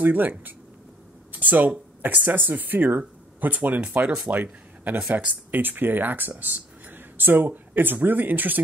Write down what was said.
Linked. So excessive fear puts one in fight or flight and affects HPA axis. So it's really interesting.